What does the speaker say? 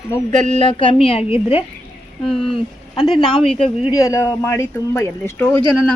ಮೊಗ್ಗೆಲ್ಲ ಕಮ್ಮಿ ಆಗಿದ್ದರೆ, ಅಂದರೆ ನಾವೀಗ ವೀಡಿಯೋ ಎಲ್ಲ ಮಾಡಿ ತುಂಬ ಎಷ್ಟೋ ಜನ.